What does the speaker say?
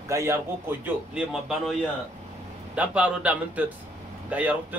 Gayarigu Kojo, lee mɔ bano ya. Dan paaro damin tet. Gayarigu.